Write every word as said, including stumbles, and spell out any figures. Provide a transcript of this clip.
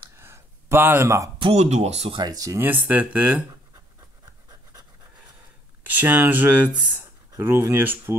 Palma, pudło, słuchajcie, niestety. Księżyc, również pudło.